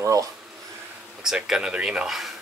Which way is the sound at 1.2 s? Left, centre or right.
Centre.